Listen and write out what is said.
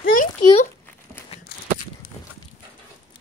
Thank you.